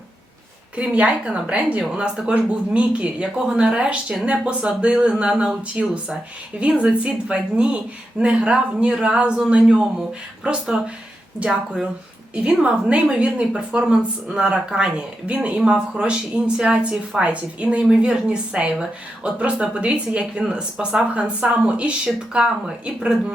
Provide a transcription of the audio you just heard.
Крім Яйка на бренді, у нас також був Мікі, якого нарешті не посадили на Наутілуса. Він за ці 2 дні не грав ні разу на ньому. Просто дякую. І він мав неймовірний перформанс на Ракані. Він і мав хороші ініціації файтів, і неймовірні сейви. От просто подивіться, як він спасав Хансаму і щитками, і предметами.